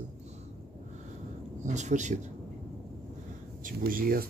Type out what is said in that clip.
În sfârșit. Ce bujie asta.